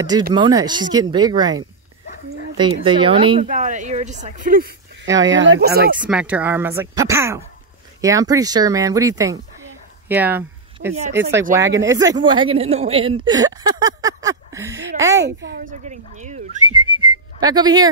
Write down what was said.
Dude, Mona, she's getting big, right? Yeah, the yoni. About it, you were just like, Oh yeah, like, I like smacked her arm. I was like, pow pow. Yeah, I'm pretty sure, man. What do you think? Yeah. Yeah. It's like wagging. It's like wagging in the wind. Dude, our sunflowers are getting huge. Back over here.